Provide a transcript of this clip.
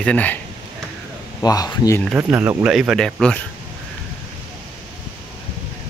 Thế này. Wow, nhìn rất là lộng lẫy và đẹp luôn.